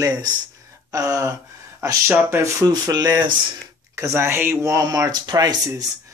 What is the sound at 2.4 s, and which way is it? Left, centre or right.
Speech, right.